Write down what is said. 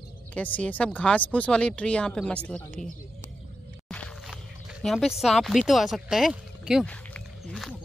कैसी है सब घास फूस वाली ट्री यहाँ पे मस्त लगती है। यहाँ पे सांप भी तो आ सकता है, क्यों?